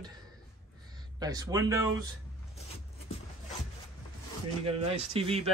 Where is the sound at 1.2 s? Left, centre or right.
Centre.